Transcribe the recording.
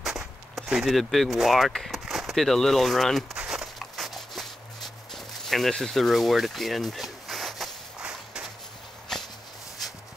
So we did a big walk, did a little run, and this is the reward at the end.